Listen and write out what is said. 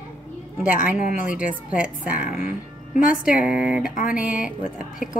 That I normally just put some mustard on it with a pickle.